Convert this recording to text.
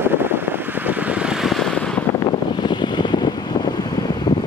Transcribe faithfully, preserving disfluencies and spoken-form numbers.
(no speech)